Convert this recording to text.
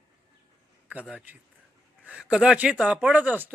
कदाचित कदाचित आपणच असतो.